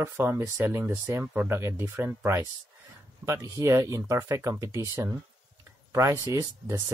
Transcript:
Firm is selling the same product at different price. But here in perfect competition, price is the same.